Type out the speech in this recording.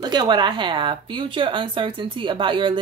Look at what I have. Future uncertainty about your